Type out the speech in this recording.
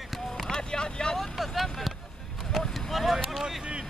Ádi, Ádi, Ádi! Ott az ember! Marci!